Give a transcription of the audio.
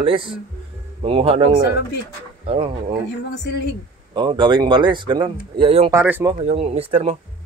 Walis. Manguha ng Sa labi. Ano, Himong silhig. Oh, gawing walis, ganun. Yung pares mo, yung mister mo.